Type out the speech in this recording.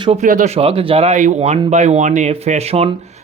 সুপ্রিয় দর্শক, যারা এই 1 বাই 1-এ ফ্যাশন